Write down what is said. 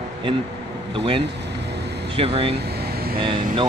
In the wind, shivering, and no